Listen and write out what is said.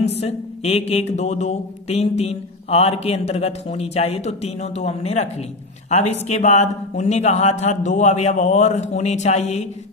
112233 R के अंतर्गत होनी चाहिए, तो तीनों तो हमने रख ली। अब इसके बाद उनने कहा था दो अवयव और होने चाहिए।